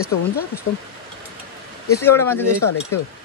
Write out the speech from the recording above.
यस्तो हुन्छ, त्यस्तो यस्तो एउटा मान्छेले यस्तो हालेको थियो।